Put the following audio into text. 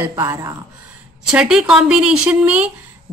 पा रहा। छठे कॉम्बिनेशन में।